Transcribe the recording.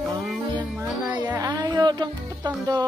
Mau yang mana ya? Ayo dong, cepetan dong.